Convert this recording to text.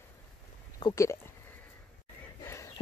Go get it.